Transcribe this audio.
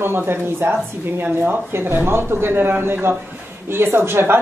Modernizacji, wymiany okien, remontu generalnego, jest ogrzewanie.